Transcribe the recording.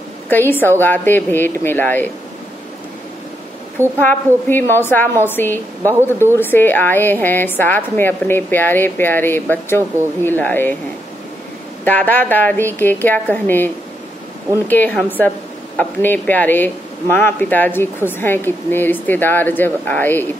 कई सौगातें भेंट में लाए। फूफा फूफी मौसा मौसी बहुत दूर से आए हैं, साथ में अपने प्यारे प्यारे बच्चों को भी लाए हैं। दादा दादी के क्या कहने, उनके हम सब अपने प्यारे। माँ पिताजी खुश हैं कितने, रिश्तेदार जब आए।